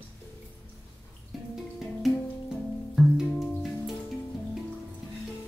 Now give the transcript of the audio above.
(no speech)